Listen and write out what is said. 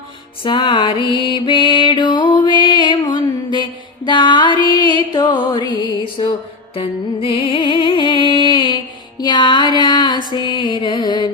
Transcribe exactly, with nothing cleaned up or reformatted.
ಸಾರಿ ಬೇಡುವೆ ಮುಂದೆ ದಾರಿ ತೋರಿಸು ತಂದೆ, ಯಾರ ಸೇರಲಿ.